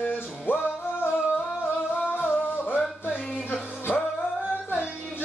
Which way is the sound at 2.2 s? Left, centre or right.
Left.